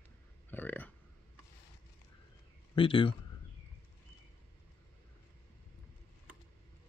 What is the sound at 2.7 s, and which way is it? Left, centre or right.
Speech, left.